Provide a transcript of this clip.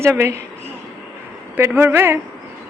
যাবে? পেট ভরবে?